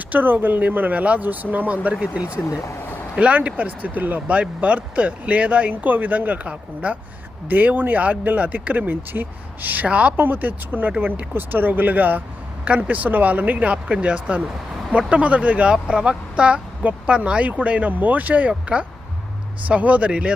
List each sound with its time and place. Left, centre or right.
0.1 s speech: right
3.3 s speech: right
4.3 s speech: right
7.5 s speech: right
9.8 s speech: right
10.2 s speech: right
12.6 s speech: right
13.7 s speech: right